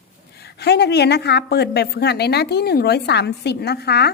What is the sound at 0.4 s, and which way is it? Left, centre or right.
A woman's voice, left.